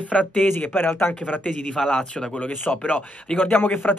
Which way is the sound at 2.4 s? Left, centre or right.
Left.